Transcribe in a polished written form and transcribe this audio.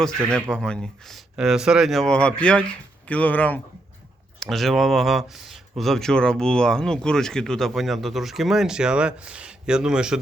Непогані. Середня вага 5 кг. Жива вага завчора була. Ну, курочки тут, понятно, трошки менші, але я думаю, що.